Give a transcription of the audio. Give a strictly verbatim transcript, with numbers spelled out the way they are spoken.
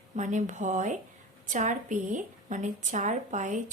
মানে ভয়, চার পেয়ে মানে চার পায়ে।